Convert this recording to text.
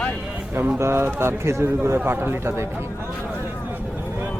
আমরা তার খেজুরের গুড়ের পাটালিটা দেখি।